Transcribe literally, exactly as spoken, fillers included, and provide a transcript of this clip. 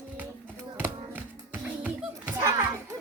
दोन, तीन, चार.